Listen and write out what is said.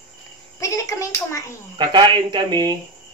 Pwede na kami kumain. Kakain kami.